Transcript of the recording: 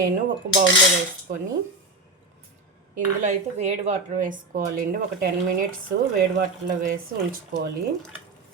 నేను ఒక బౌల్లో వేసుకొని ఇందులో అయితే వేడి వాటర్ వేసుకోవాలండి. ఒక 10 మినిట్స్ వేడి వాటర్లో వేసి ఉంచుకోవాలి.